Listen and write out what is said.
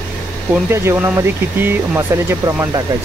कोणत्या जेवणामध्ये किती मसाल्याचे प्रमाण टाकायचे.